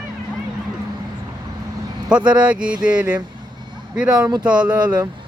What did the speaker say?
Pazara gidelim. Bir armut alalım.